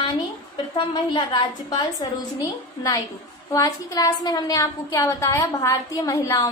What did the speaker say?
प्रथम महिला राज्यपाल सरोजिनी नायडू। तो आज की क्लास में हमने आपको क्या बताया, भारतीय महिलाओं।